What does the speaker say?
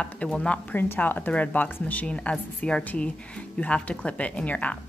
It will not print out at the Redbox machine as the CRT. You have to clip it in your app.